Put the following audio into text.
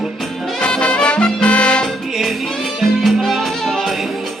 พี่นี้มีแต่เพียงร่างกาย